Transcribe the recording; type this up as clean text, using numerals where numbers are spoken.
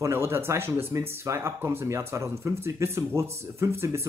Von der Unterzeichnung des Minsk-II-Abkommens im Jahr 2015 bis zum